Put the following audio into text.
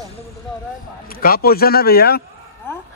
का पोजीशन है भैया?